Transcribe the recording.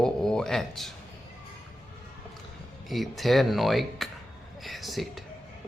Ethanoic acid.